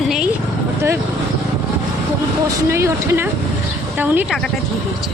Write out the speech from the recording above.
নেই, অতএব কোনো প্রশ্নই ওঠে না। তা উনি টাকাটা দিয়ে দিয়েছে।